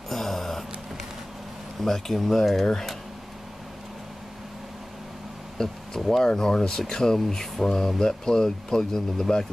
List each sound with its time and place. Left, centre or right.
0.1 s a sound: centre
1.8 s speech: centre
5.6 s speech: centre
7.2 s speech: centre